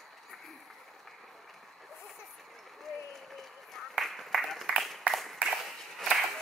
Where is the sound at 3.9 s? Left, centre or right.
Centre.